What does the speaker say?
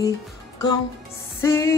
Gon' see.